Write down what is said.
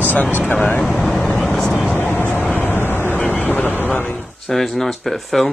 Sun's come out. Coming up the valley. So here's a nice bit of film.